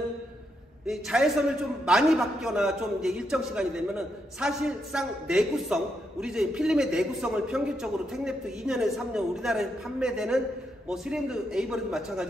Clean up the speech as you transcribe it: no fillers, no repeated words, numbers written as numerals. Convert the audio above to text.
자외선을 좀 많이 받거나 좀 이제 일정 시간이 되면은 사실상 내구성, 우리 이제 필름의 내구성을 평균적으로 택랩도 2년에서 3년 우리나라에 판매되는 뭐 3M도 에이버리도 마찬가지.